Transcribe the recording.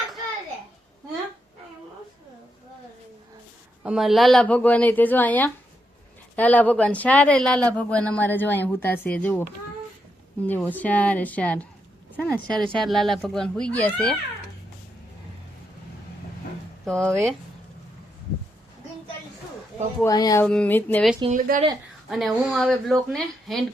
હે? અમારા લાલા ભગવાન તે જો અહીંયા લાલા ભગવાન, સારે લાલા ભગવાન અમારે જો અહીંયા હુતા છે. જુઓ જુઓ, ચારે ચાર છે ને, ચારે ચાર લાલા ભગવાન હુઈ ગયા છે. તો હવે પપ્પુ અહીંયા મિતને વેસલિંગ લગાડે અને હું હવે બ્લોકને હેન્ડ.